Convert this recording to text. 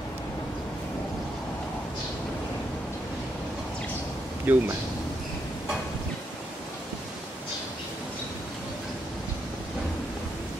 យូរម៉េះ?